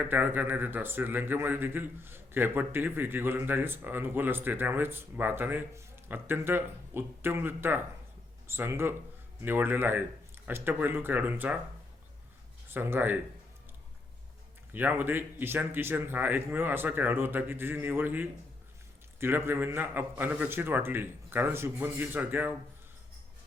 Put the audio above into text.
तयार करण्यात येतात. श्रीलंकेमध्ये देखील खेळपट्टी ही फिरकी गोलंदाजीस अनुकूल असते. त्यामुळेच भारताने अत्यंत उत्तमरित्या संघ निवडलेला आहे. अष्टपैलू खेळाडूंचा संघ आहे. यामध्ये ईशान किशन हा एकमेव असा खेळाडू होता की त्याची निवड ही क्रीडाप्रेमींना अनपेक्षित वाटली, कारण शुभमन गिलसारख्या.